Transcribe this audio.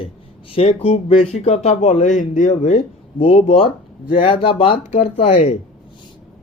সে খুব বেশি কথা বলে, হিন্দি হবে वो बहुत ज़्यादा बात करता है।